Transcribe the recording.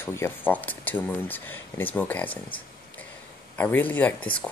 You have walked two moons in his moccasins. I really like this.